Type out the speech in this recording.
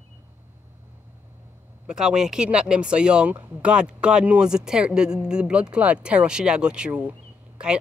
Because when you kidnap them so young, God knows the blood clot terror she go through. Cause in